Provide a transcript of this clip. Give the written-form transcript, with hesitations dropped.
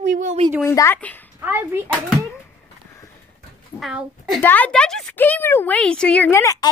We will be doing that. I'll be editing. Ow. That just gave it away, so you're gonna